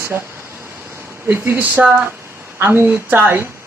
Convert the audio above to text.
এই চিকিৎসা আমি চাই।